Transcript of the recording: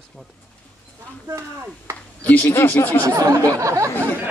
Тише, тише, тише, сандаль.